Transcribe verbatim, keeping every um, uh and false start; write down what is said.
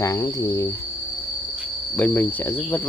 Sáng thì bên mình sẽ rất vất vả.